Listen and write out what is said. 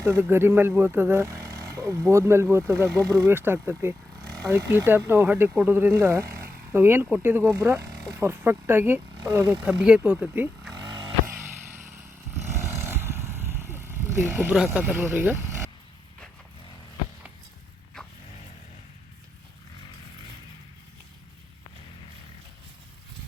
ಅದು ಗರಿ ಮೇಲೆ ಬೀಳ್ತದೆ, ಬೋದ್ ಮೇಲೆ ಬೀಳ್ತದೆ, ಗೊಬ್ಬರ ವೇಸ್ಟ್ ಆಗ್ತೈತಿ. ಅದಕ್ಕೆ ಈ ಟೈಪ್ ನಾವು ಹಡ್ಡಿ ಕೊಡೋದ್ರಿಂದ ನಾವು ಏನು ಕೊಟ್ಟಿದ್ದ ಗೊಬ್ಬರ ಪರ್ಫೆಕ್ಟಾಗಿ ಅದು ಕಬ್ಬಿಗೆ ತೋತೈತಿ. ಗೊಬ್ಬರ ಹಾಕತ್ತಾರ ನೋಡ್ರಿ ಈಗ.